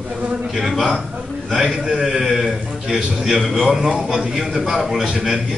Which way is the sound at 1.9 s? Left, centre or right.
Centre.